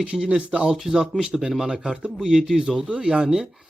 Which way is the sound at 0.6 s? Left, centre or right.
Centre.